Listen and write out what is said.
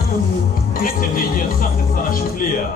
Next DJ, asante sana, shikilia.